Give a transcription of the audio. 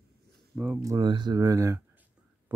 Burası böyle.